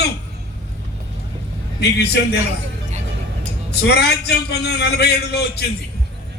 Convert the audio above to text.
మీకు విషయం తెలవాలి. స్వరాజ్యం 1947లో వచ్చింది.